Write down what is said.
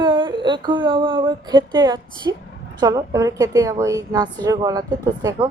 এখন আবার খেতে যাচ্ছি। চলো এবারে খেতে যাবো এই নাসিরের গলাতে। তো দেখো।